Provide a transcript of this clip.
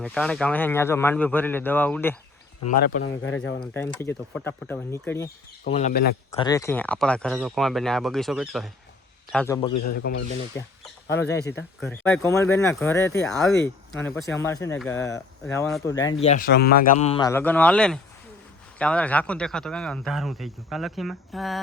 કારણ કે અમે અહીંયા જો માંડવી ભરેલી દવા ઉડે. મારે પણ હવે ઘરે જવાનો ટાઈમ થઈ ગયો, તો ફટાફટ હવે નીકળીએ કમલના બેના ઘરેથી આપણા ઘરે. જો કમલબેન આ બગીચો કેટલો છે, જાજો બગીચો છે કમલબેને ત્યાં. હાલો જાય સીધા ઘરે. ભાઈ, કમલબેનના ઘરેથી આવી અને પછી અમારે છે ને કે જવાનું હતું દાંડિયા આશ્રમમાં, ગામમાં લગ્ન હાલે ને ત્યાં અમારે ઝાંખું દેખાતું, કારણ કે અંધારું થઈ ગયું. કાં લખીમાં? હા.